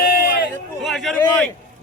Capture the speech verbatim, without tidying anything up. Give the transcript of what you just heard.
दो हजार रुपये.